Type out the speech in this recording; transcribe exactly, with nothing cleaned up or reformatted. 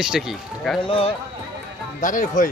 জিনিসটা কি? হলো ধানের খই।